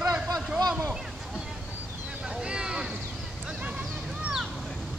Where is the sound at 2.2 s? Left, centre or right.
Centre.